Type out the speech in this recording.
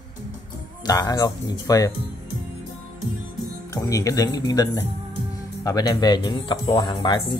Đã không? Nhìn phê không? Nhìn cái đứng cái biên đinh này. Và bên em về những cặp loa hàng bãi cũng.